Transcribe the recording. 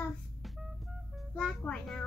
Black right now.